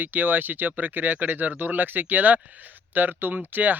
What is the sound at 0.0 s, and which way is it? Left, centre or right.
Speech, right.